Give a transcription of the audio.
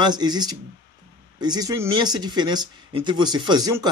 Mas existe uma imensa diferença entre você fazer um